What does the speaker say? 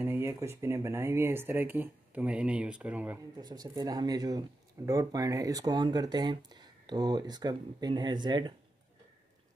मैंने ये कुछ पिनें बनाई हुई है इस तरह की, तो मैं इन्हें यूज़ करूँगा। तो सबसे पहले हम ये जो डॉट पॉइंट है इसको ऑन करते हैं। तो इसका पिन है Z।